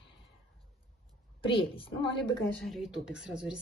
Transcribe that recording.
Прелесть. Ну, могли бы, конечно, и топик сразу рисовать.